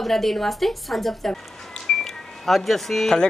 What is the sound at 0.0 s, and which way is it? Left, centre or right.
A woman's voice, centre.